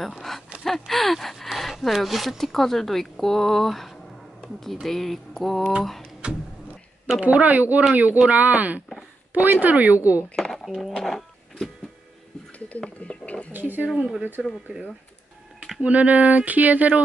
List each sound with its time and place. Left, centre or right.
0.7 s speech: centre
4.8 s typing: centre
6.2 s vehicle: right
7.2 s a woman's voice: right
10.3 s a sound: centre
11.0 s typing: centre
12.5 s a sound: left
13.5 s speech: right
14.4 s speech: centre
15.8 s a sound: right